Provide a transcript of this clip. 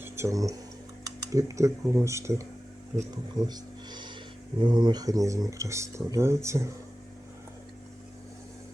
В цьому піптику, бачите, припуклость. В нього механізм якраз вставляється.